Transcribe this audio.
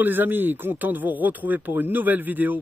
Les amis, content de vous retrouver pour une nouvelle vidéo.